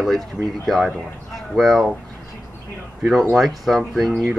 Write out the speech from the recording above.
Violates community guidelines. Well, if you don't like something, you